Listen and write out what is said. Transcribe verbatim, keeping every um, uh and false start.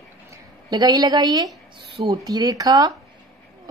लगाइए लगाइए सोती रेखा।